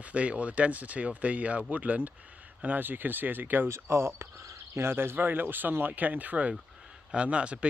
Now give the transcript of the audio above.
The density of the woodland, and as you can see as it goes up, you know, there's very little sunlight getting through, and that's a big